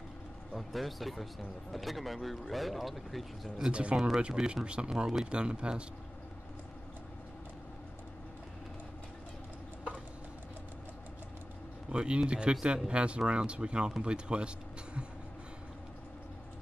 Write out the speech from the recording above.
Oh, there's the first thing that I think I might be Why are all the creatures in this game It's a form of retribution for something horrible you've done in the past. Well, you need to cook that and pass it around so we can all complete the quest.